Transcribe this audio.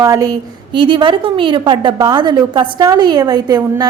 ఇది వరకు మీరు పడ్డ బాధలు, కష్టాలు ఏవైతే ఉన్నాయో.